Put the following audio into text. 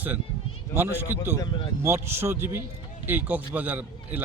মানুষ কিন্তু মৎস্যজীবী এই কক্সবাজার এলাকা।